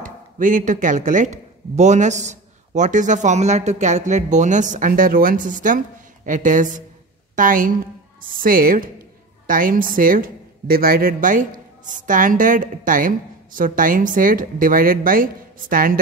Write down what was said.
We need to calculate bonus. What is the formula to calculate bonus under Rowan system? It is time saved divided by standard time. So time saved divided by standard.